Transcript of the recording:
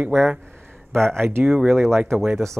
But I do really like the way this